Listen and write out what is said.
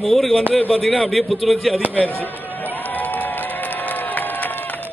ஊருக்கு வந்து பார்த்தீங்கன்னா அப்படியே புத்துணர்ச்சி அதிகமாயிருச்சு.